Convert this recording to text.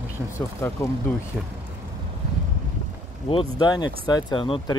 В общем, все в таком духе. Вот здание, кстати, оно